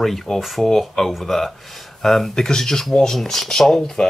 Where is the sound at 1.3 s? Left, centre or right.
Centre.